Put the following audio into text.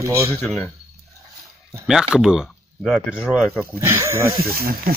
Положительные. Мягко было? Да, переживаю, как у Димы спина теперь.